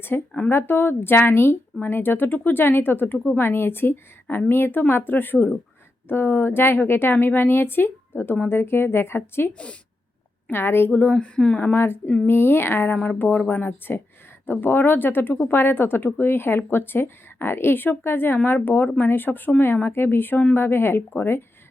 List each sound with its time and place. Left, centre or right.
0.1 s speech: left
10.5 s speech: left
11.2 s speech: centre
11.6 s speech: left